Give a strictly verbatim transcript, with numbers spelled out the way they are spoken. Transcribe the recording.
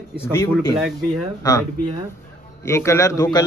इसका full black भी है, हाँ। व्हाइट भी है, एक कलर दो कलर।